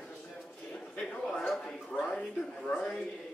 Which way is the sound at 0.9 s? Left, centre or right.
Centre.